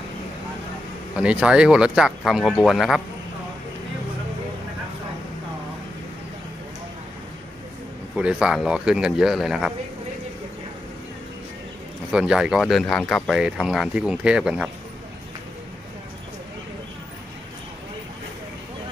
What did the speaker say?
วันนี้ใช้หัวรถจักรทำขบวนนะครับ ผู้โดยสารรอขึ้นกันเยอะเลยนะครับ ส่วนใหญ่ก็เดินทางกลับไปทำงานที่กรุงเทพกันครับ